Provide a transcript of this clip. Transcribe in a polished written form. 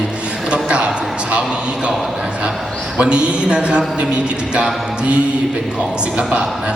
ก็ต้องกล่าวถึงเช้านี้ก่อนนะครับ วันนี้นะครับยังมีกิจกรรมที่เป็นของศิลปะนะ